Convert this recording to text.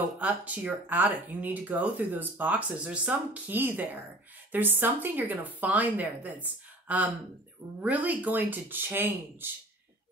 Up to your attic. You need to go through those boxes. There's some key there. There's something you're going to find there that's really going to change.